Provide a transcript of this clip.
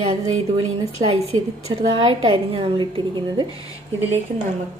അത് ഇതുപോലെ ഇങ്ങനെ സ്ലൈസ് ചെയ്ത് ചെറുതായിട്ട് അരിഞ്ഞാണ് നമ്മൾ ഇട്ടിരിക്കുന്നത്. ഇതിലേക്ക് നമുക്ക്